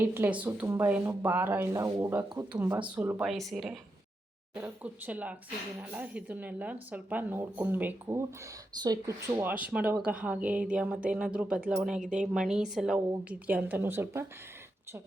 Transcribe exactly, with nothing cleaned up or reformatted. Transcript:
Weightless, ತುಂಬ ಏನು ಭಾರ ಇಲ್ಲ, ಉಡೋಕ್ಕೂ ತುಂಬ ಸುಲಭ ಈ ಸೀರೆ. ಈ ಥರ ಕುಚ್ಚೆಲ್ಲ ಹಾಕ್ಸಿದ್ದೀನಲ್ಲ, ಇದನ್ನೆಲ್ಲ ಸ್ವಲ್ಪ ನೋಡ್ಕೊಳ್ಬೇಕು. ಸೊ ಈ ಕುಚ್ಚು ವಾಶ್ ಮಾಡುವಾಗ ಹಾಗೆ ಇದೆಯಾ ಮತ್ತು ಏನಾದರೂ ಬದಲಾವಣೆ ಆಗಿದೆ, ಮಣೀಸೆಲ್ಲ ಹೋಗಿದೆಯಾ ಅಂತಲೂ ಸ್ವಲ್ಪ ಚೆಕ್.